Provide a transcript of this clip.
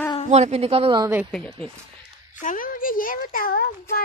हमारे पिंडी का नज़ारा देखते जाते हैं। हमें मुझे ये बताओ।